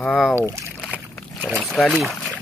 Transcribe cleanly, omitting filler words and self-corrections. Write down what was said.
Wow, keren sekali.